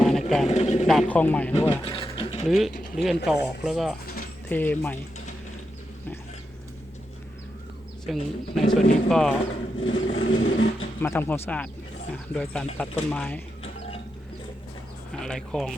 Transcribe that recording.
ในการดาดคลองใหม่หรือว่า หรืออันเก่าออกแล้วก็เทใหม่ นะ ซึ่งในส่วนนี้ก็ มาทำความสะอาดนะโดยการตัดต้นไม้ ไหลคลอง